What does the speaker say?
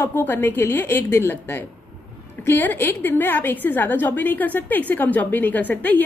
को करने के लिए एक दिन लगता है। क्लियर? एक दिन में आप एक से ज्यादा जॉब भी नहीं कर सकते, एक से कम जॉब भी नहीं कर सकते। ये।